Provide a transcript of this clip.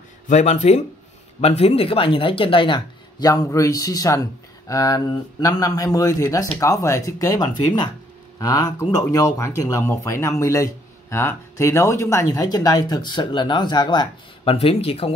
Về bàn phím thì các bạn nhìn thấy trên đây nè, dòng Precision 5520 thì nó sẽ có về thiết kế bàn phím nè, đó, cũng độ nhô khoảng chừng là 1,5 mm. Đó, thì nếu chúng ta nhìn thấy trên đây thực sự là nó làm sao các bạn, bàn phím chỉ không.